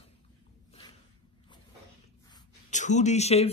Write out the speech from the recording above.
2D shapes.